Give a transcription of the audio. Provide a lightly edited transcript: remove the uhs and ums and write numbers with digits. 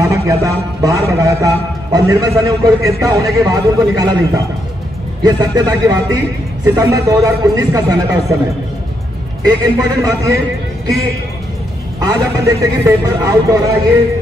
किया था, बाहर भगाया था और निर्मल सर ने उनको इतना होने के बाद उनको निकाला नहीं था। ये सत्यता की बात थी। सितंबर 2019 का समय था उस समय। एक इंपॉर्टेंट बात ये कि आज अपन देखते हैं कि पेपर आउट हो रहा है, ये।